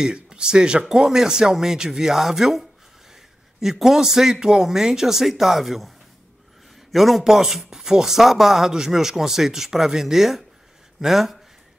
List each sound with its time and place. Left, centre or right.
0.0 s speech: centre
6.9 s speech: centre